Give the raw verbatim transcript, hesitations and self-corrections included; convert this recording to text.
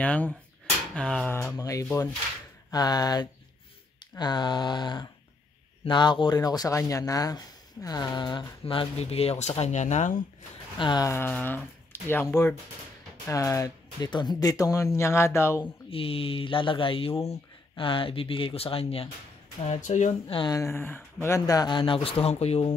Uh, mga ibon. At uh, nangako rin ako sa kanya na uh, magbibigay ako sa kanya ng uh, young bird. At uh, dito, dito niya nga daw ilalagay yung uh, ibibigay ko sa kanya. At so yun, uh, maganda, uh, nagustuhan ko yung